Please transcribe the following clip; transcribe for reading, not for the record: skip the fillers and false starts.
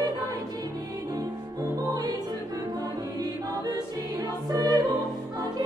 ない君に思いつく限り眩しい明日を。